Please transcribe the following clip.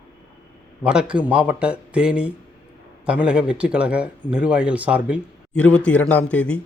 வடக்கு மாவட்ட தேனி தமிழக வெற்றிக் கழக நிர்வாகிகள் சார்பில் 22ஆம் தேதி.